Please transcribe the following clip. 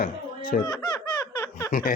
சரி.